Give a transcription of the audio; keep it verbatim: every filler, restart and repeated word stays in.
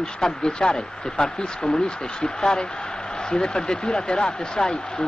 Shtatëvjeçare të Partisë Komuniste Shqiptare, si dhe për detyrat e ra të saj.